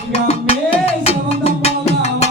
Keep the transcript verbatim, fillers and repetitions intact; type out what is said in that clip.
லிங்கமே செவந்த மோக.